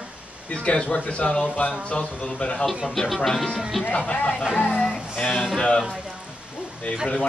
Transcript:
These guys worked this out all by themselves with a little bit of help from their friends. And they really want.